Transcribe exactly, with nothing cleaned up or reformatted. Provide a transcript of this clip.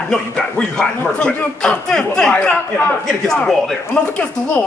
No, you got it. Where you hiding, murder weapon? You a goddamn thing, You a liar. cop. And get against the wall there. I'm up against the wall.